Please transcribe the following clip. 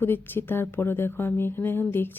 দিচ্ছি। তারপরও দেখো আমি এখানে এখন দেখছি।